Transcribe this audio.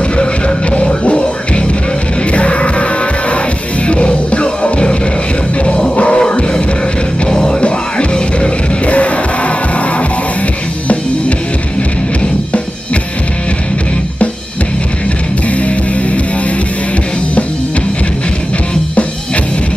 (no speech)